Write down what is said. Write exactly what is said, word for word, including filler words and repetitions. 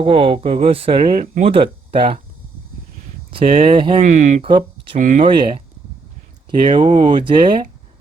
그것을 묻었다. 제행급 중노예 계우제.